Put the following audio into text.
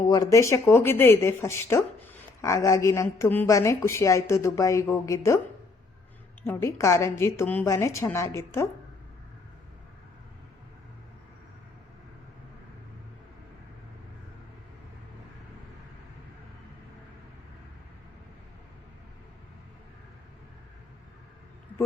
ಹೊರದೇಶಕ್ಕೆ ಹೋಗಿದ್ದೇ ಇದೆ ಫಸ್ಟು. ಹಾಗಾಗಿ ನಂಗೆ ತುಂಬಾ ಖುಷಿ ಆಯಿತು ದುಬೈಗೆ ಹೋಗಿದ್ದು. ನೋಡಿ, ಕಾರಂಜಿ ತುಂಬಾ ಚೆನ್ನಾಗಿತ್ತು.